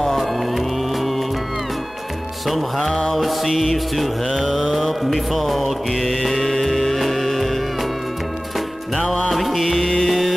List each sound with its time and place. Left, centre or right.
0.0 s music: centre
2.4 s mantra: centre
2.9 s mantra: centre
3.2 s mantra: centre
6.4 s music: centre
9.1 s music: centre